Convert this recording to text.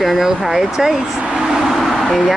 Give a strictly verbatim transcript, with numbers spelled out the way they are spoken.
Y'all know how it tastes. And y'all.